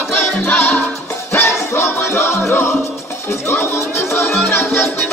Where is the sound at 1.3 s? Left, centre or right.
Left.